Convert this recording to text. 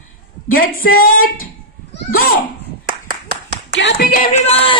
Get set, go! Clapping everyone!